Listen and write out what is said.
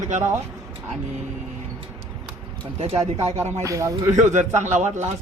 करावा. आणि पण त्याच्या आधी काय करा माहिती आहे का, व्हिडिओ जर चांगला वाटला.